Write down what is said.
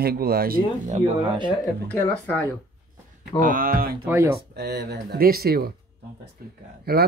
Regulagem e a borracha. É porque ela sai, ó. Ó, ah, então olha, ó. É verdade. Desceu, ó. Então tá explicado. Ela